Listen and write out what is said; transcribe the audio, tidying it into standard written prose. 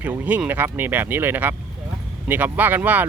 ผิวหิ้งนะครับนี่แบบนี้เลยนะครับ นี่ครับว่ากันว่า